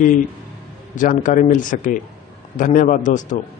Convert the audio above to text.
की जानकारी मिल सके। धन्यवाद दोस्तों।